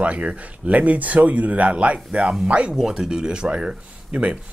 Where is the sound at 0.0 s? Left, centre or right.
Right.